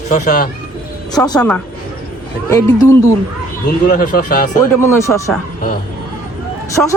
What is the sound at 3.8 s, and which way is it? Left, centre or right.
Speech, left.